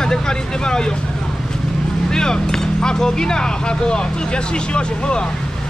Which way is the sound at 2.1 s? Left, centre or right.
Centre.